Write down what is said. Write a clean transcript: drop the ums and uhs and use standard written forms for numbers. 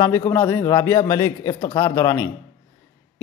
अस्सलाम नाज़रीन, राबिया मलिक, इफ्तिखार दुरानी।